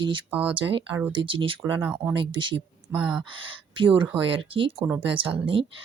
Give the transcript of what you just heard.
জিনিস পাওয়া যায়। আর ওদের জিনিসগুলো না অনেক বেশি পিওর হয় আর কি, কোনো ভেজাল নেই।